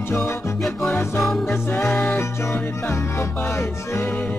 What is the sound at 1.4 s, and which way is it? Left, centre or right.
Music, left.